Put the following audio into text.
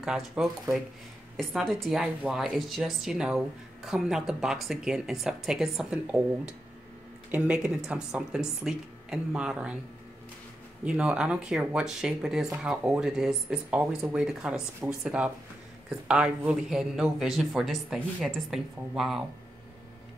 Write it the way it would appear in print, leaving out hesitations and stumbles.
Guys, real quick, it's not a DIY, it's just, you know, coming out the box again and taking something old and making it into something sleek and modern. You know, I don't care what shape it is or how old it is. It's always a way to kind of spruce it up, because I really had no vision for this thing. He had this thing for a while.